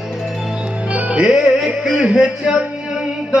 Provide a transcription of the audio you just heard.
एक है चंदा।